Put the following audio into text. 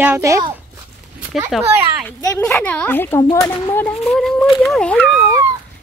Giao tiếp. Tiếp tục. Mưa rồi, đem ra nữa. Ê, còn mưa, đang mưa, đang mưa, đang mưa, gió lẹ, gió lẹ.